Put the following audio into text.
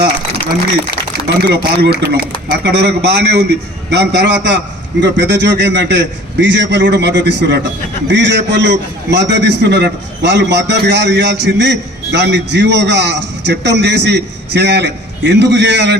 అన్ని బంద్లో పాల్గొంటున్నాం. అక్కడ వరకు బాగానే ఉంది. దాని తర్వాత ఇంకో పెద్ద జోక్ ఏంటంటే బీజేపీలు కూడా మద్దతు ఇస్తున్నారట. బీజేపీ వాళ్ళు మద్దతు ఇస్తున్నారట. వాళ్ళు మద్దతు కాదు ఇవ్వాల్సింది, దాన్ని జీవోగా చట్టం చేసి చేయాలి. ఎందుకు చేయాలంటే?